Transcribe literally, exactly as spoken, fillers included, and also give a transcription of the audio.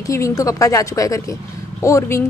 कि विंग तो कब का जा चुका है करके। और विंग।